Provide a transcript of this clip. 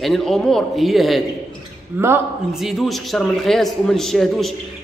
يعني الأمور هي هذه، ما نزيدوش أكثر من القياس وما نجتهدوش.